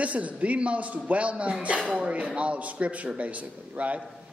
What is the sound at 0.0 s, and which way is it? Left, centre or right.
A man's voice, right.